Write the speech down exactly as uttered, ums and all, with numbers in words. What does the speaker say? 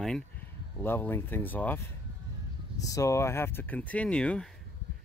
Leveling things off. So I have to continue.